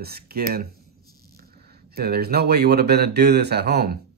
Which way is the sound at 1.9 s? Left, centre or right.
Right.